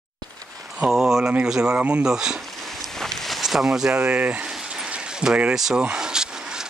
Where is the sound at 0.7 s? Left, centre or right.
Centre.